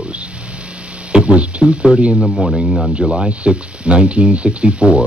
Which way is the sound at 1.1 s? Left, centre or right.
Right.